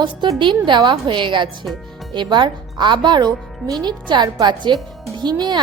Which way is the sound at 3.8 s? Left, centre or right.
Right.